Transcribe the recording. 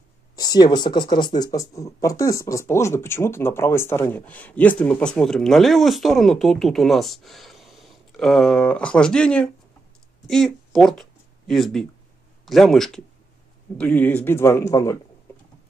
Все высокоскоростные порты расположены почему-то на правой стороне. Если мы посмотрим на левую сторону, то тут у нас охлаждение и порт USB для мышки. USB 2.0.